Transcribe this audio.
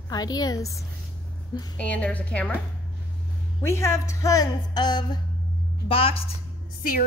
Ideas. And there's a camera. We have tons of boxed cereal.